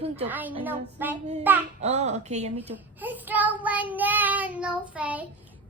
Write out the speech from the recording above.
เพิ่งจบ I know back. อ๋อโอเคยังไม่จบ Slow banana face.